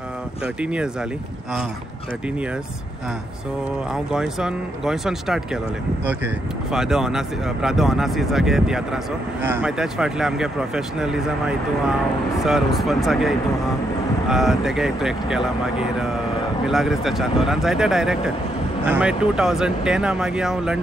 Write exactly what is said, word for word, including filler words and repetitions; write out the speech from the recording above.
Thirteen years जाली. आं thirteen years. आं सो हांव गोंयसोन गोंयसोन स्टार्ट केलोलें. ओके. Father ओनासी, brother ओनासीसागे तियात्राचो. आं. मागीर तेच फाटले आमगे प्रोफेशनलिजमा हितू हांव सर उस्फन्सागे हितू आहा, तेगे हितू एक्ट केला. मागीर मिलाग्रीस त्या चांदोरान जायते डायरेक्टर. आनी मागीर टू थावजंड टेना मागीर हांव लंडन.